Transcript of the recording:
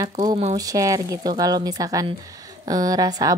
Aku mau share gitu, kalau misalkan rasa.